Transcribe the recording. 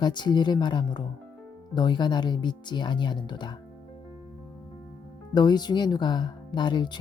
진리를 말함으로 너희가 나를 믿지 아니하는도다. 너희 중에 누가 나를